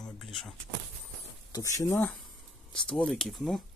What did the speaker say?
Більша товщина стволиків, ну.